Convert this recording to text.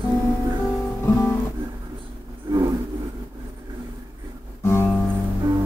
(no speech)